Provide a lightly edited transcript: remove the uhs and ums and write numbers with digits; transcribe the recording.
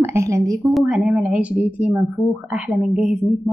أهلا بيكم. هنعمل عيش بيتي منفوخ أحلى من جاهز 100.